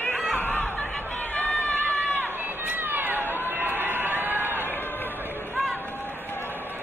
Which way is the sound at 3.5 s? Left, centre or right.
Right.